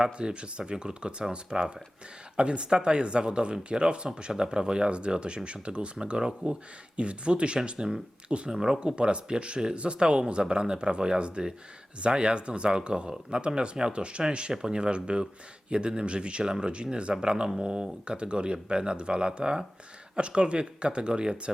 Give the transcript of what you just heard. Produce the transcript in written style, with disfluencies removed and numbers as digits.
Taty przedstawię krótko całą sprawę. A więc tata jest zawodowym kierowcą, posiada prawo jazdy od 1988 roku i w 2008 roku po raz pierwszy zostało mu zabrane prawo jazdy za jazdę za alkohol. Natomiast miał to szczęście, ponieważ był jedynym żywicielem rodziny, zabrano mu kategorię B na 2 lata, aczkolwiek kategorię C.